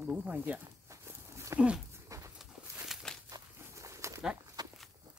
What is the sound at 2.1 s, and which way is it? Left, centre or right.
Dog, right.